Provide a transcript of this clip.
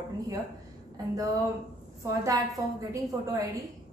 Here, and for getting photo ID,